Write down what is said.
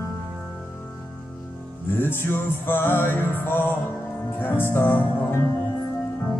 Let your fire fall and cast off.